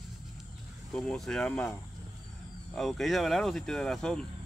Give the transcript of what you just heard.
¿Cómo se llama? Algo que dice Abelardo sí tiene razón.